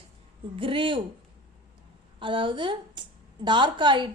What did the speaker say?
Grew, அதாவது dark ஆகிட்டு.